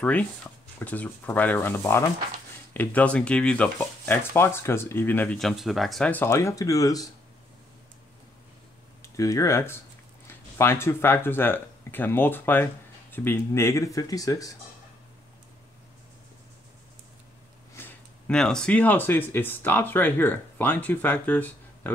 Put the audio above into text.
3, which is provided on the bottom. It doesn't give you the Xbox because even if you jump to the back side, so all you have to do is do your X, find two factors that can multiply to be negative 56. Now, see how it says it stops right here. Find two factors that